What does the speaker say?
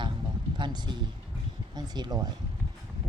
างบ่ 1,400 1,400